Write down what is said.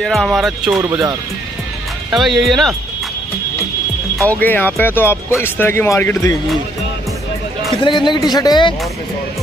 ये रहा हमारा चोर बाजार। भाई यही है ना, आओगे यहाँ पे तो आपको इस तरह की मार्केट दिखेगी। कितने कितने की टी शर्ट है?